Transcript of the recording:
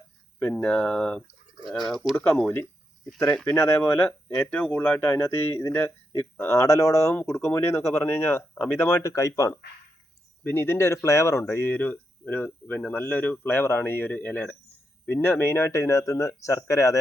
പിന്നെ കുടുക്കമൂലി, ഇത്രയും. പിന്നെ അതേപോലെ ഏറ്റവും കൂടുതലായിട്ട് അതിനകത്ത് ഇതിൻ്റെ ഈ ആടലോടകവും കുടുക്കമൂലി എന്നൊക്കെ പറഞ്ഞു കഴിഞ്ഞാൽ അമിതമായിട്ട് കയ്പാണ്. പിന്നെ ഇതിൻ്റെ ഒരു ഫ്ലേവറുണ്ട്, ഈ ഒരു പിന്നെ നല്ലൊരു ഫ്ലേവറാണ് ഈ ഒരു ഇലയുടെ. പിന്നെ മെയിനായിട്ട് ഇതിനകത്ത് നിന്ന് ശർക്കര, അതേ.